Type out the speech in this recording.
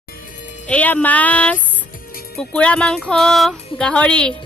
এয়া মাছ, কুকুৰা মাংস, গাহৰি।